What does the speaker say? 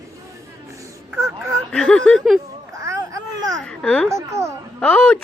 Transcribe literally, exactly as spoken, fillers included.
엄마. 응? 코코. 어우.